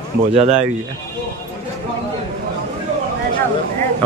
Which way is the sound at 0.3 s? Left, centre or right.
Right.